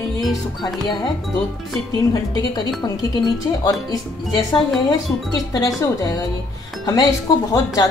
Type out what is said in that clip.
ये सुखा लिया है 2 से 3 घंटे के करीब पंखे के नीचे, और इस जैसा यह है सूख के इस तरह से हो जाएगा। ये हमें इसको बहुत ज़्यादा।